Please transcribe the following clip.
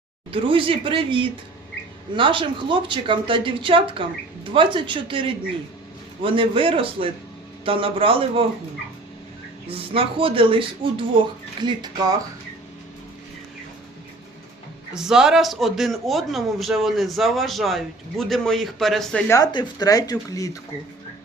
Друзі, привіт! Нашим хлопчикам та дівчаткам 24 дні. Вони виросли та набрали вагу. Знаходились у двох клітках. Зараз один одному вже вони заважають. Будемо їх переселяти в третю клітку.